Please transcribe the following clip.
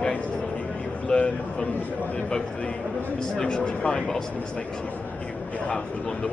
Games and stuff, you learn from both the solutions you find, but also the mistakes you have along the